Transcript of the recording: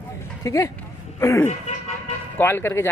ठीक है। कॉल करके।